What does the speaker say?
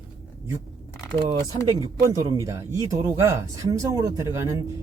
306번 도로입니다. 이 도로가 삼성으로 들어가는